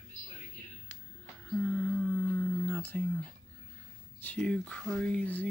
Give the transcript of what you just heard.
Nothing too crazy.